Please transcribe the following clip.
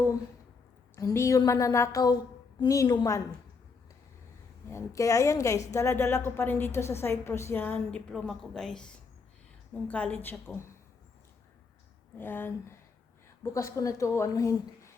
Hindi yun mananakaw nino man. Yan. Kaya ayan guys, dala-dala ko pa rin dito sa Cyprus yan, diploma ko guys. Nung college ako. Ayan. Bukas ko na to anuhin.